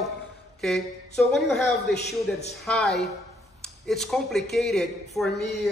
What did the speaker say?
Okay, so when you have the shoe that's high, it's complicated for me.